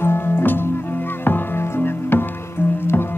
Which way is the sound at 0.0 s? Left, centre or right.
Left.